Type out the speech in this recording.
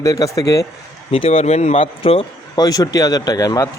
কাছ থেকে নিতে পারবেন মাত্র 65,000 টাকায়, মাত্র।